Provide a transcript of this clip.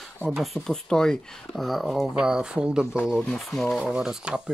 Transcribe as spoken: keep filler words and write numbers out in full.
Odnosno postoji a, ova foldable, odnosno ova.